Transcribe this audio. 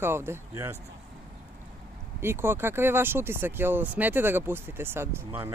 Ovde? Jeste. I kakav je vaš utisak? Jel smete da ga pustite sad? Ma ne.